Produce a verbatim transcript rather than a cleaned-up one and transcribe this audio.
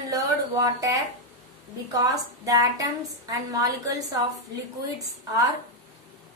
Load water because the atoms and molecules of liquids are.